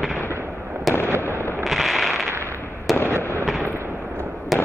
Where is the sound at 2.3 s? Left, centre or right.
Right.